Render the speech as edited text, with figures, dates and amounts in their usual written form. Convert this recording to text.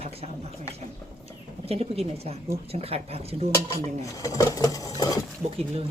ผักฉันเอาผักมาให้ฉัน ฉันได้ไปกินไหนจ้าโอ้ฉันขาดผักฉันรู้มันทำยังไง บอกกินเลย